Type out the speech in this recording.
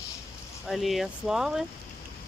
Аллея Славы.